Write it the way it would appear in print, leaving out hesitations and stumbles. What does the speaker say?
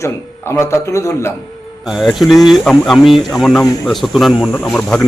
আমরা তা তুলে ধরলাম। অ্যাকচুয়ালি আমার নাম সত্যনারায়ণ মণ্ডল, আমার ভাগ্নে।